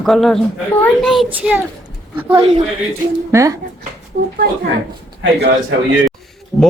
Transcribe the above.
Colour. Phone છે. હે? ઉપર. Hey guys, how are you?